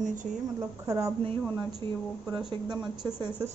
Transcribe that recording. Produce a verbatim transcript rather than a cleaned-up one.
चाहिए, मतलब ख़राब नहीं होना चाहिए वो ब्रश, एकदम अच्छे से ऐसे।